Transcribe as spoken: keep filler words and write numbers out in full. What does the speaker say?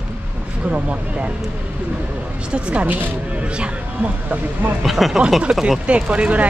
袋持って。一つかみ、いや、もっともっともっとって言って、これぐらい。